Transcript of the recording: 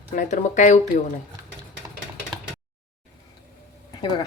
नाहीतर मग काय उपयोग नाही. हे बघा.